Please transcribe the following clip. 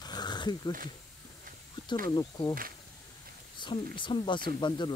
다 이거 흩어놓고 산밭을 만들어.